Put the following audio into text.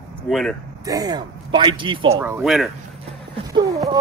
Winner. Damn. By default, winner.